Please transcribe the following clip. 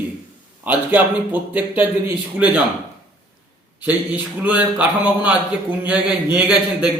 আজকে আপনি প্রত্যেকটা যদি স্কুলে যান, সেই স্কুলের কাঠামোগুলো আজকে কোন জায়গায় নিয়ে গেছেন দেখবেন।